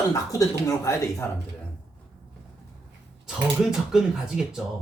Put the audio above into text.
낙후된 동네로 가야 돼, 이 사람들은. 적은 접근을 가지겠죠.